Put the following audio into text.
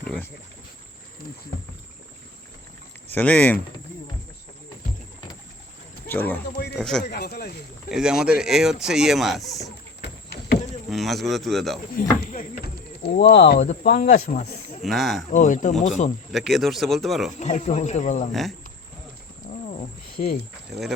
সেলিম, চলো। দেখছো, এই যে আমাদের এই হচ্ছে ইয়ে মাছ। মাছগুলো তুলে দাও। ওয়াও, এটা পাঙ্গাস মাছ। না, ও, এটা মোচন। এটা কে ধরছে বলতে পারো? তাই তো বলতে পারলাম না। হ্যাঁ। ও সেই। এটা।